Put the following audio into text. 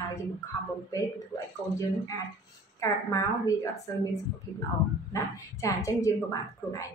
យើងបង្ខំមុនពេក វាធ្វើឲ្យកូនយើងអាចកើតមកវាអត់សូវមានសុខភាពល្អណា។ ចា អញ្ចឹងយើងពិបាកខ្លួនឯង។